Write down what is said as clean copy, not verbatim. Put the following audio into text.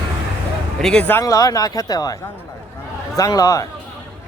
এটা কি জাংলা হয় না খেতে হয়? জাংলা হয়।